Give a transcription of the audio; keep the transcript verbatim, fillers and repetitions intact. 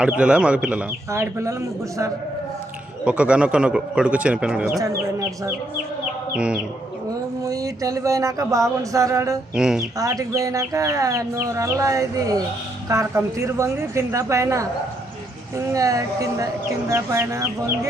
ఆడపిల్లలా మగపిల్లలా? ఆడపిల్లలు ముగ్గురు సార్. ఒక్కగానొక్క కొడుకు చనిపోయినాడు కదా? చనిపోయినాడు సార్. ఉమ్. ఈ తల్లి పోయినాక బాగుంది సార్ వాడు. ఉమ్. ఆటికి పోయినాక నూరల్లా ఇది కారకం తీరు బొంగి కింద పైన, ఇంకా కింద కింద పైన బొంగి.